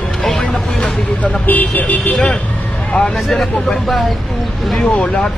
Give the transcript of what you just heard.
Okay na po yun, nakikita na po si sir. Sir, nandiyan na po ba? Bahay ko. Hindi ho, lahat.